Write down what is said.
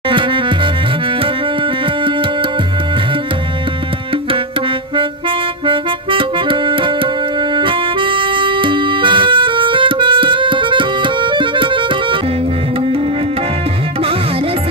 మారస.